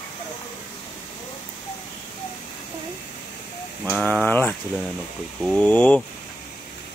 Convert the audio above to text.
Malah dolanan opo iku?